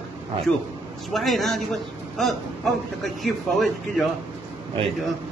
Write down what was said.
شوف اصبعين هذه بس، ها امسك الشفه ويش كذا. كذا.